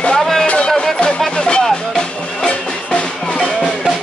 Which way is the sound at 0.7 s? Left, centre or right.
Centre.